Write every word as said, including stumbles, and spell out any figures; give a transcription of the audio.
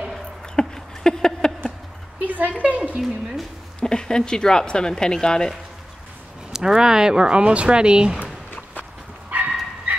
He's like, thank you, human. And she dropped some and Penny got it. All right, we're almost ready.